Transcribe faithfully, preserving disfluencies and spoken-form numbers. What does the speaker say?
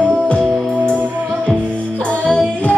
Ay.